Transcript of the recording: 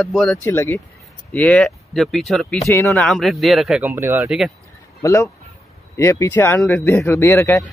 बहुत अच्छी लगी, ये जो पीछे इन्होंने आर्म रेस्ट दे रखा है कंपनी वाला, ठीक है, मतलब ये पीछे आर्म रेस्ट दे रखा है।